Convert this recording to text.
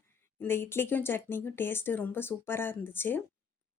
இந்த இட்லிக்கும் சட்னிக்கும் டேஸ்ட்டு ரொம்ப சூப்பராக இருந்துச்சு.